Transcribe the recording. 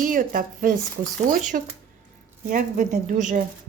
І отак весь кусочок, якби не дуже.